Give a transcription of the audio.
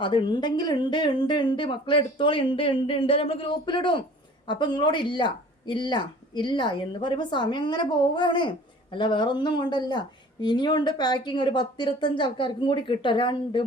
അതുണ്ടെങ്കിൽ ഉണ്ട് ഉണ്ട് ഉണ്ട് മക്കളെ എടുത്തോളി, ഉണ്ട് ഉണ്ട് ഉണ്ട് നമ്മൾ ഗ്രൂപ്പിലിടും. അപ്പം നിങ്ങളോട് ഇല്ല ഇല്ല ഇല്ല എന്ന് പറയുമ്പോൾ സമയം അങ്ങനെ പോവുകയാണ്, അല്ല വേറൊന്നും കൊണ്ടല്ല. ഇനിയുണ്ട് പാക്കിങ് ഒരു 10-25 ആൾക്കാർക്കും കൂടി കിട്ടും. 2,